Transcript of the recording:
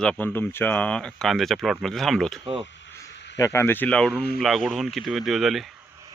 आज आपण तुमच्या कांद्याच्या प्लॉटमध्ये थांबलोत. हो. या कांद्याची लागवड होऊन किती दिवस झाले?